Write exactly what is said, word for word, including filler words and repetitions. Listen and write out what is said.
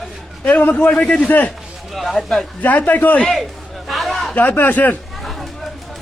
এই আমাকে ওয়াইফাই কে দিছে? জাহেদ ভাই কই? জাহেদ ভাই আসেন।